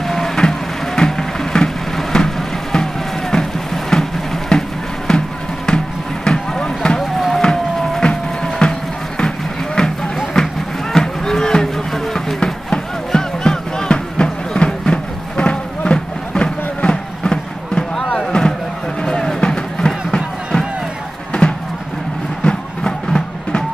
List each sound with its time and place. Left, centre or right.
0.0 s a sound: centre
5.7 s music: centre
6.2 s vehicle: centre
7.0 s a sound: centre
8.0 s music: left
9.8 s music: centre
10.3 s cattle: centre
12.4 s music: centre
18.9 s a sound: left
19.4 s music: centre
21.3 s a sound: left
22.4 s music: centre